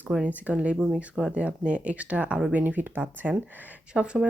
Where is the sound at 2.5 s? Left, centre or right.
Right.